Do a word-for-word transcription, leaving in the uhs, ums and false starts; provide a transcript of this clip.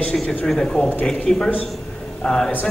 H two two three, they're called gatekeepers. Uh, essentially,